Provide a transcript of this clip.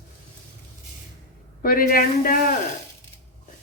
ഒരു 2.